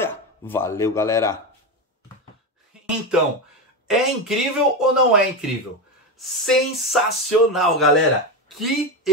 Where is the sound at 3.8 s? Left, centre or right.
Centre.